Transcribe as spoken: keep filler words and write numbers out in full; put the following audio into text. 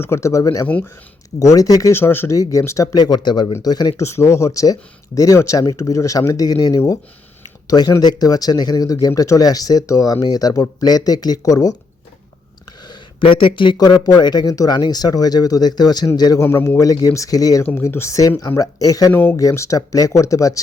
করতে পারবেন এবং ঘড়ি থেকে সরাসরি গেমসটা প্লে করতে পারবেন। তো এখানে একটু স্লো হচ্ছে, দেরি হচ্ছে, আমি একটু ভিডিওটা সামনের দিকে নিয়ে নিব। তো এখানে দেখতে পাচ্ছেন এখানে কিন্তু গেমটা চলে আসছে। তো আমি তারপর প্লেতে ক্লিক করব। প্লেতে ক্লিক করার পর এটা কিন্তু রানিং স্টার্ট হয়ে যাবে। তো দেখতে পাচ্ছেন যেরকম আমরা মোবাইলে গেমস খেলি এরকম কিন্তু সেম আমরা এখানেও গেমসটা প্লে করতে পারছি।